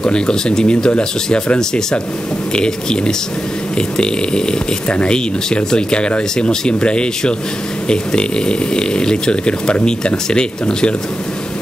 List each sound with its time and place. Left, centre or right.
0.0 s speech: centre